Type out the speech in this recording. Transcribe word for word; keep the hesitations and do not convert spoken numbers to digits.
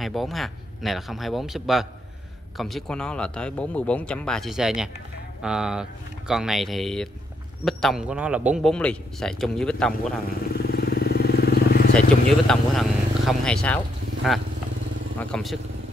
Hai bốn ha, này là không hai bốn Super, công suất của nó là tới bốn mươi bốn chấm ba xê xê nha. À, con này thì bích tông của nó là bốn mươi bốn ly, xài chung với bích tông của thằng xài chung với bích tông của thằng không hai sáu ha. Công suất.